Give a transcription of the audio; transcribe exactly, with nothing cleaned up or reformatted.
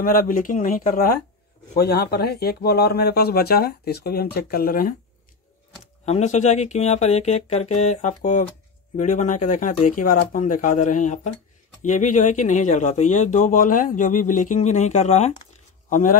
मेरा ब्लिंकिंग नहीं कर रहा है वो यहाँ पर है। एक बॉल और मेरे पास बचा है तो इसको भी हम चेक कर ले रहे हैं। हमने सोचा कि क्यों यहाँ पर एक एक करके आपको वीडियो बना के देखना है, तो एक ही बार आपको हम दिखा दे रहे हैं। यहाँ पर ये भी जो है कि नहीं जल रहा, तो ये दो बॉल है जो भी ब्लिंकिंग भी नहीं कर रहा है और मेरा।